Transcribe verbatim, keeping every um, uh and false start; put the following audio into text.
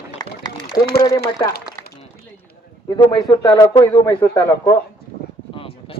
ಕುಮ್ರಳಿ ಮಠ, ಇದು ಮೈಸೂರು ತಾಲೂಕು, ಇದು ಮೈಸೂರು ತಾಲೂಕು. ಹಾಂ, ಮತ್ತೆ.